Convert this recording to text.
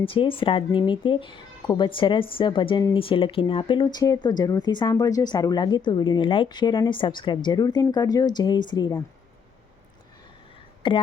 છે. શ્રાદ્ધ નિમિત્તે ખૂબ જ સરસ ભજન નીચે લખીને આપેલું છે, તો જરૂરથી સાંભળજો. સારું લાગે તો વિડીયોને લાઇક, શેર અને સબસ્ક્રાઈબ જરૂરથી કરજો. જય શ્રી રામ.